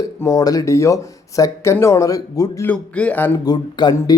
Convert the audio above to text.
Model Dio, second owner, good look and good.